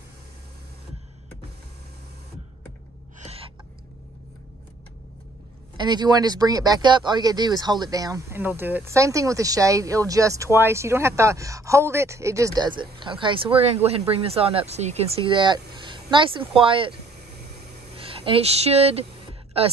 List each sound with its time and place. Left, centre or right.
3.3 s gasp: centre
5.8 s speech: centre
17.9 s speech: centre